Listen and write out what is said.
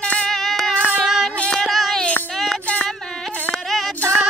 आया मेरा एकदम हरदा।